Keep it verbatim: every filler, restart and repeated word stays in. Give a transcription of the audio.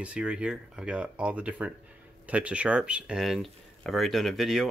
You see right here, I've got all the different types of sharps, and I've already done a video.